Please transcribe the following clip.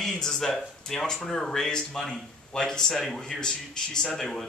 Means is that the entrepreneur raised money like he said he or she said they would.